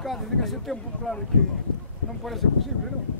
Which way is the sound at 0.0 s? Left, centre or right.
Centre.